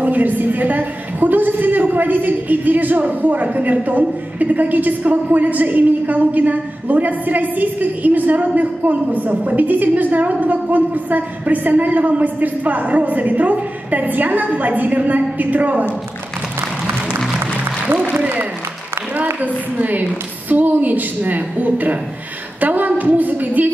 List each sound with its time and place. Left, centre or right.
0.0 s a woman's voice: right
19.4 s a woman's voice: right